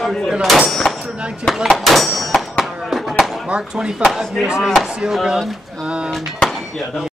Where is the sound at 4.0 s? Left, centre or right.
Centre.